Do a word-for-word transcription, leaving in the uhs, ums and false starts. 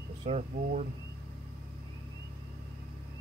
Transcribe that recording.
The surfboard.